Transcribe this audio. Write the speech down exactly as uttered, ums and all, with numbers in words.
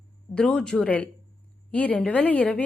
ధ్రువ్ జూరెల్. ఈ రెండు వేల ఇరవై.